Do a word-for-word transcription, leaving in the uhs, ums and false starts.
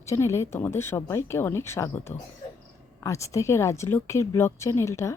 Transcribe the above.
চ্যানেলে তোমাদের সবাইকে অনেক স্বাগত। আজ থেকে রাজলক্ষ্মীর ব্লগ চ্যানেলটা।